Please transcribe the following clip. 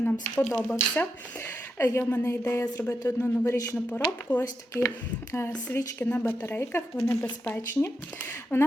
Нам сподобався. Є в мене ідея зробити одну новорічну поробку. Ось такі свічки на батарейках, вони безпечні. Вона